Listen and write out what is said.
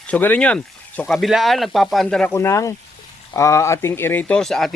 So ganun yun. So kabilaan, nagpapaandar ako ng ating aerator sa ating